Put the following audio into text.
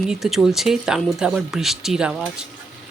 তো চলছে, তার মধ্যে আবার বৃষ্টির আওয়াজ।